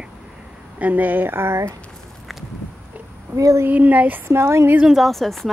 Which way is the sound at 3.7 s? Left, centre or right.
Right.